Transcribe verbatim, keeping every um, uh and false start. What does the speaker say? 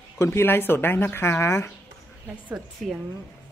คุณพี่ไลฟ์สดได้นะคะ ไลฟ์สดเสียง